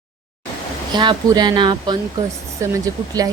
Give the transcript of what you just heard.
ह्या पुऱ्यांना आपण कसं म्हणजे कुठल्याही.